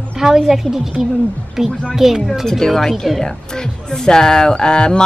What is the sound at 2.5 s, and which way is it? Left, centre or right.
Speech, centre.